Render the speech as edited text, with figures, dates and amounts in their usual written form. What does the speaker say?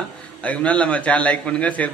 அதுக்கு முன்னாடி நம்ம சேனல் லைக் பண்ணுங்க, ஷேர்.